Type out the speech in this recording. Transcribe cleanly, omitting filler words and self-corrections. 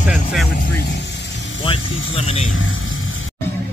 10 sandwich freezies. White peach lemonade.